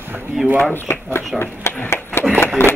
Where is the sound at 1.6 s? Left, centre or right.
Left.